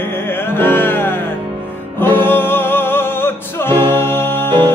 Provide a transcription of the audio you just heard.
At a time.